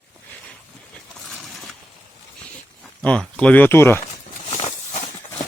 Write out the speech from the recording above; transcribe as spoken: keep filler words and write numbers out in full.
О, клавіатура.